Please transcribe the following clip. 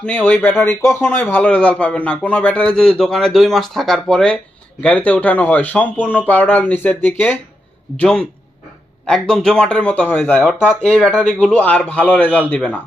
আপনি ওই ব্যাটারি কখনোই ভালো রেজাল্ট পাবেন না। কোনো ব্যাটারি যদি দোকানে 2 মাস থাকার পরে গাড়িতে উঠানো হয়, সম্পূর্ণ পাউডার নিচের দিকে একদম জমাটের মতো হয়ে যায়, অর্থাৎ এই ব্যাটারিগুলো আর ভালো রেজাল্ট দিবে না।